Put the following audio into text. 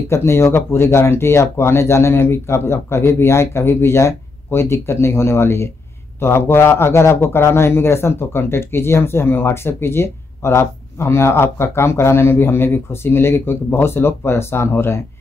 दिक्कत नहीं होगा, पूरी गारंटी है आपको। आने जाने में भी आप कभी भी आएँ कभी भी जाएँ, कोई दिक्कत नहीं होने वाली है। तो आपको अगर आपको कराना है इमिग्रेशन तो कांटेक्ट कीजिए हमसे, हमें व्हाट्सएप कीजिए और आप हमें आपका काम कराने में भी हमें भी खुशी मिलेगी, क्योंकि बहुत से लोग परेशान हो रहे हैं।